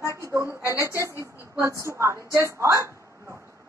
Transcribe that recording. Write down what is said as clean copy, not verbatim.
था कि दोनों LHS is equals to RHS और नॉट.